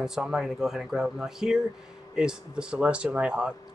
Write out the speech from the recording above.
So I'm not going to go ahead and grab him. Now here is the Celestial Nighthawk.